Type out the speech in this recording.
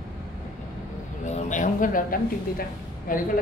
Mày không có đánh chân tay tao, mày đừng có.